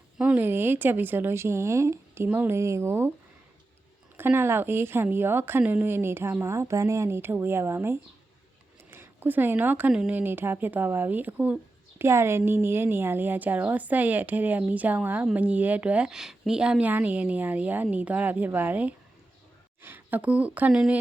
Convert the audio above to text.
မုန့်လေးတွေကျက်ပြီဆိုလို့ရှိရင်ဒီမုန့်လေးတွေကိုခဏလောက်အေးခံပြီးတော့ခပ်နွေးနွေးအနေထားမှာဗန်းထဲကနေထုတ်ပေးရပါမယ်။ခုဆိုရင်တော့ခပ်နွေးနွေးအနေထားဖြစ်သွားပါပြီ။အခုပြတဲ့နီနေတဲ့နေရာလေးကကြတော့စက်ရဲ့အထဲထဲကမီးချောင်းကမညီတဲ့အတွက်မီးအားများနေတဲ့နေရာတွေကหนีသွားတာဖြစ်ပါတယ်။အခုခပ်နွေးနွေး။